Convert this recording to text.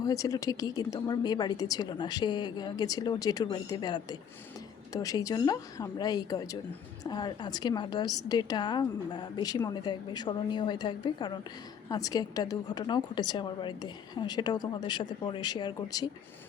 হয়েছিল ঠিকই, কিন্তু আমার মেয়ে বাড়িতে ছিল না, সে গেছিলো ওর জেঠুর বাড়িতে বেড়াতে। তো সেই জন্য আমরা এই কয়জন। আর আজকে মাদার্স ডেটা বেশি মনে থাকবে, স্মরণীয় হয়ে থাকবে, কারণ আজকে একটা দুর্ঘটনাও ঘটেছে আমার বাড়িতে, সেটাও তোমাদের সাথে পরে শেয়ার করছি।